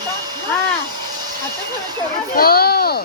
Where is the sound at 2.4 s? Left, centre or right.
Left.